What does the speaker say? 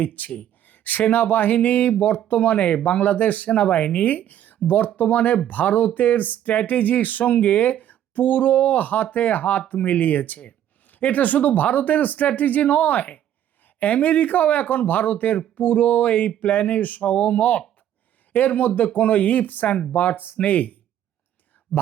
দিচ্ছি। সেনাবাহিনী বর্তমানে, বাংলাদেশ সেনাবাহিনী বর্তমানে ভারতের স্ট্র্যাটেজির সঙ্গে পুরো হাতে হাত মিলিয়েছে। এটা শুধু ভারতের স্ট্র্যাটেজি নয়, আমেরিকাও এখন ভারতের পুরো এই প্ল্যানে সহমত। এর মধ্যে কোনো ইফস অ্যান্ড বাটস নেই।